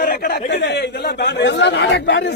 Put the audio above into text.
ಇದೆಲ್ಲ.